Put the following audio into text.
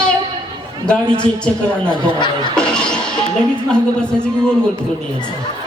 गाडीची एक चक्कर आणणार तुम्हाला, लगेच मागं बसायचं की गोल गोल फिरून यायचं.